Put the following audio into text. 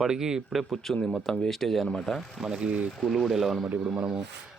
ఇప్పుడే పుచ్చుంది, మొత్తం వేస్టేజ్ అనమాట. మనకి కూళ్ళు కూడా వెళ్ళవు అనమాట. ఇప్పుడు మనము.